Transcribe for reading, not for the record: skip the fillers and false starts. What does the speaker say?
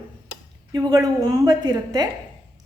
ಇವುಗಳು 9 ಇರುತ್ತೆ.